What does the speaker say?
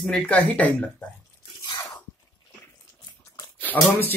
Minute का ही time लगता है। अब हम इस